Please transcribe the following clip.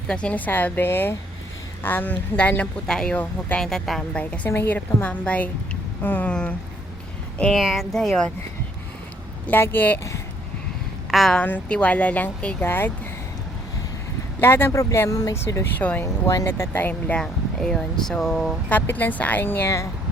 Kung sinasabi, daan lang po tayo, huwag tayong tatambay kasi mahirap tumambay. And ayun, lagi tiwala lang kay God. Lahat ng problema may solusyon, one at a time lang. Ayun, so kapit lang sa Kanya.